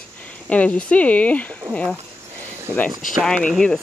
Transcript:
And as you see, yeah, he's nice and shiny. He's a